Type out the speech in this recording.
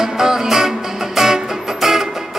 아닌데.